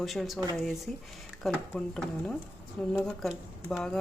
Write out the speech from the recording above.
Social soda వేసి కలుపుకుంటున్నాను. నున్నగా బాగా.